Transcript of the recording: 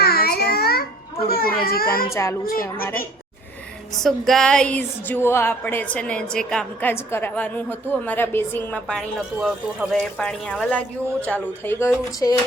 છે. થોડું થોડું હજી કામ ચાલુ છે અમારે. સો ગાઈઝ, જુઓ, આપણે છે ને જે કામકાજ કરાવવાનું હતું, અમારા બેઝિંગમાં પાણી નહોતું આવતું, હવે પાણી આવવા લાગ્યું, ચાલુ થઈ ગયું છે.